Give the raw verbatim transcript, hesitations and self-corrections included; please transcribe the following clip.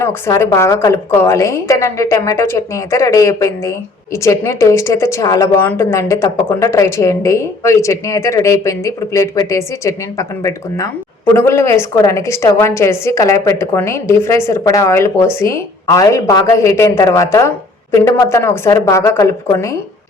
ఒకసారి బాగా కలుపుకోవాలి. అంతేనండి, టమాటో చట్నీ అయితే రెడీ అయిపోయింది. ఈ చట్నీ టేస్ట్ అయితే చాలా బాగుంటుందండి, తప్పకుండా ట్రై చేయండి. ఈ చట్నీ అయితే రెడీ అయిపోయింది. ఇప్పుడు ప్లేట్ పెట్టేసి చట్నీని పక్కన పెట్టుకుందాం. పునుగులను వేసుకోవడానికి స్టవ్ ఆన్ చేసి కళాయి పెట్టుకొని డీప్ ఫ్రై సరిపడా ఆయిల్ పోసి, ఆయిల్ బాగా హీట్ అయిన తర్వాత పిండి మొత్తాన్ని ఒకసారి బాగా కలుపుకొని.